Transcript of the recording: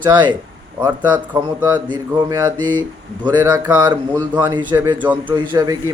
চায়? অর্থাৎ ক্ষমতা দীর্ঘমেয়াদী ধরে রাখার মূলধন হিসেবে, যন্ত্র হিসেবে কি?